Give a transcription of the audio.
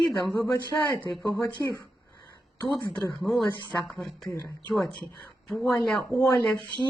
Вибачайте, і поготів. Тут здригнулась вся квартира. Тьоті Поля, Оля, Фі.